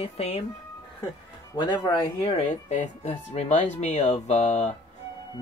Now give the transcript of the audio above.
Theme. Whenever I hear it, it reminds me of.